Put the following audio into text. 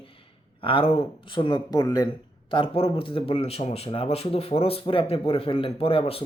আরও সুন্নত পড়লেন, তার পরবর্তীতে পড়লেন, সমস্যা নেই। আবার শুধু ফরজ পরে আপনি পড়ে ফেললেন, পরে আবার।